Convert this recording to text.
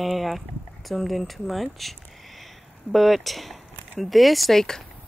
I zoomed in too much, but this, like,